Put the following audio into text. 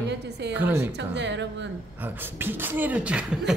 알려주세요. 그러니까. 시청자 여러분. 아, 비키니를 찍.